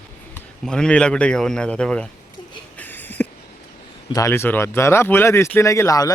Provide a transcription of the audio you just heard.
म्हणून मी हिला कुठे घेऊन नाही जाते. बघा, झाली सुरुवात. जरा फुलं दिसली नाही की लावला.